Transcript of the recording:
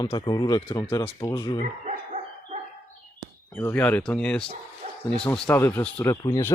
Mam taką rurę, którą teraz położyłem. Nie do wiary, to nie są stawy, przez które płynie rzeka.